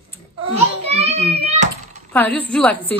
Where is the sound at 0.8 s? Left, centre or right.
Centre.